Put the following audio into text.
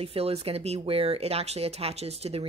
Feel is going to be where it actually attaches to the